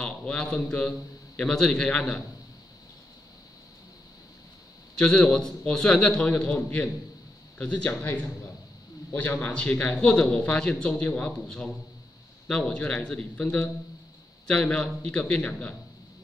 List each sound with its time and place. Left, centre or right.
0.0 s a man's voice: centre
4.9 s a man's voice: centre